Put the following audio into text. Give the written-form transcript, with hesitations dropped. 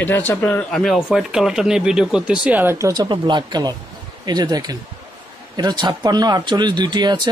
এটা হচ্ছে আপনার, আমি অফ হোয়াইট কালারটা নিয়ে ভিডিও করতেছি, আর একটা হচ্ছে আপনার ব্ল্যাক কালার। এই যে দেখেন, এটা 56 48 দুইটি আছে।